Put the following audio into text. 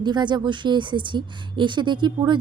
ভাজা বসিয়ে এসেছি। এসে দেখি পুরো।